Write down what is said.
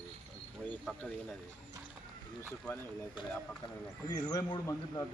ఈ పక్కది ఈయనది యూసుఫ్ అని విలేకరి, ఆ పక్కన విలేకరి. ఇది 23 మంది ప్లాట్.